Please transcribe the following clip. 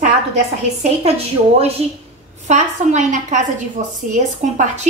Dessa receita de hoje, façam aí na casa de vocês, compartilhem.